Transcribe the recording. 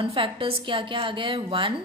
Factors क्या क्या आ गए, 1।